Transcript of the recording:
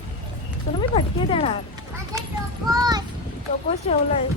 तुला मी फटके देणार. चोकोस ठेवलाय.